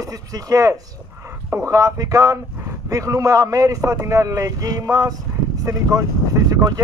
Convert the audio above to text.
Στις ψυχές που χάθηκαν δείχνουμε αμέριστα την αλληλεγγύη μας στις οικογένειες.